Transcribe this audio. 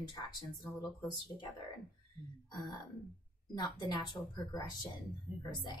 Contractions and a little closer together and not the natural progression per se.